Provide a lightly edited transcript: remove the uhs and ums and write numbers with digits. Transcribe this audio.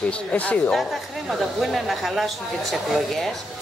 Εσύ, Αυτά τα χρήματα που είναι να χαλάσουν και τις εκλογές.